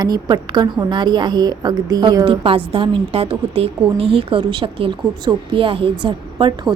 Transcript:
आणि पटकन होणारी आहे. अगदी अगदी 5-10 मिनिटात होते, कोणीही करू शकेल, खूप सोपी आहे, झटपट होते.